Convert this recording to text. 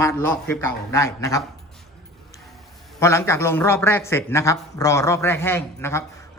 ารถลอกเทปกาวออกได้นะครับ พอหลังจากลงรอบแรกเสร็จนะครับ รอรอบแรกแห้งนะครับ